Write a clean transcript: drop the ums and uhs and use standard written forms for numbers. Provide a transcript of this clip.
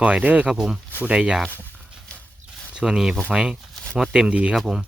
ก้อยเด้อครับผม ผู้ใดอยาก ช่วงนี้บักหอยหัวเต็มดีครับผม